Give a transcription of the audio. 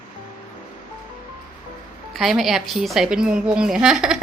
ใครมาแอบฉี่ใส่เป็นวงๆเนี่ยฮะ